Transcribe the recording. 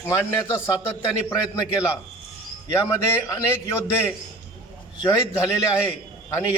मांडण्याचा सातत्याने प्रयत्न केला. यामध्ये अनेक योद्धे शहीद झालेले आहे आणि.